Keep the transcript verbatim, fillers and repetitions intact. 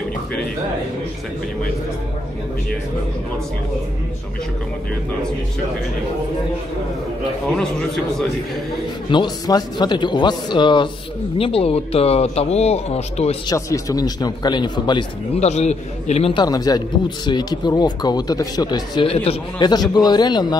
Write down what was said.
У них впереди, сами понимаете, Пиняев двадцать лет, там еще кому девятнадцать, у них все впереди. А у нас уже все позади. Но смотрите, у вас э, не было вот э, того, что сейчас есть у нынешнего поколения футболистов. Ну, даже элементарно взять бутсы, экипировка, вот это все. То есть это же, Нет, у нас нет, это же было реально на